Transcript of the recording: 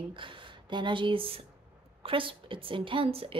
The energy is crisp, it's intense.